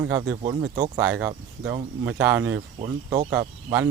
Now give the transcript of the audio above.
ครับที่ฝนไม่ตกใส่ครับเดี๋ยวเมื่อเช้านี่ฝนตกครับวัน